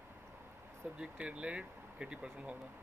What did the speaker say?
Subject से related 80% होगा।